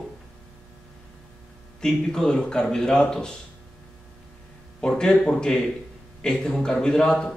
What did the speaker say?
Típico de los carbohidratos. ¿Por qué? Porque este es un carbohidrato.